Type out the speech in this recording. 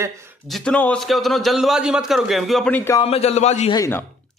जितना हो सके उतना जल्दबाजी मत करो गेम, क्योंकि अपनी काम में जल्दबाजी है ही ना।